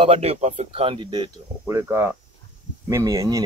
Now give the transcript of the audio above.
Wabaddeyo perfect candidate okuleka Mimi yennyini.